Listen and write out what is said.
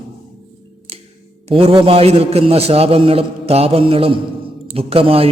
പൂർവമായി നിൽക്കുന്ന ശാപങ്ങളും താപങ്ങളും ദുഃഖമായി.